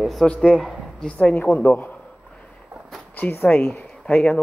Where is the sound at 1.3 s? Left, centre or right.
Left.